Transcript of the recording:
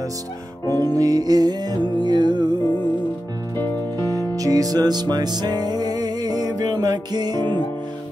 Only in you. Jesus, my Savior, my King.